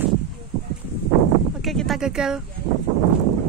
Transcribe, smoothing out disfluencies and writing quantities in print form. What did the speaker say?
Oke, kita gagal.